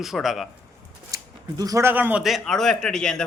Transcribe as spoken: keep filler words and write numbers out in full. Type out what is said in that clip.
দুশো টাকা। দুশো টাকার মধ্যে আরও একটা ডিজাইন দেখো।